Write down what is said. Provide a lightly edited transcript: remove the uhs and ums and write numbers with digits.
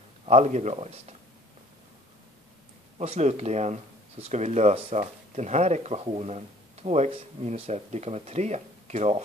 algebraiskt. Och slutligen så ska vi lösa den här ekvationen 2x minus 1 lika med 3 grafiskt.